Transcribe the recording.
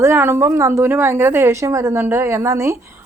അത് കാണുമ്പം നന്ദുവിന് ഭയങ്കര ദേഷ്യം വരുന്നുണ്ട്. എന്നാൽ നീ